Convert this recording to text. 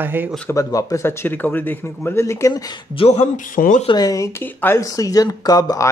है, उसके बाद वापस अच्छी रिकवरी देखने को मिल रही है। लेकिन जो हम सोच रहे हैं कि अल्ट सीजन कब